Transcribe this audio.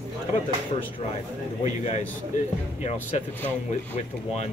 How about the first drive, the way you guys, set the tone with the one?